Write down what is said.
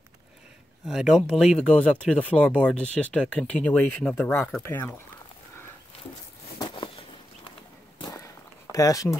I don't believe it goes up through the floorboards. It's just a continuation of the rocker panel. Passenger.